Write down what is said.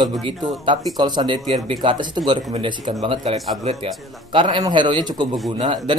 Begitu. Tapi kalau seandainya tier B ke atas itu gue rekomendasikan banget kalian upgrade ya, karena emang hero-nya cukup berguna dan